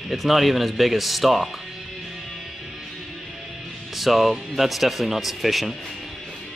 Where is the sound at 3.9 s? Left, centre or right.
Centre.